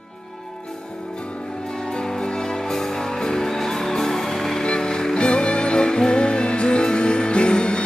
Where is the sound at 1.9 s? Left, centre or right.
Left.